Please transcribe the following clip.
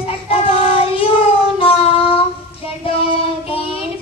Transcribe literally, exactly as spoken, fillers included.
At all you know. Don't eat.